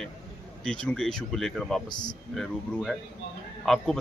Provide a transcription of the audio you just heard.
टीचरों के इशू को लेकर वापस रूबरू है। आपको।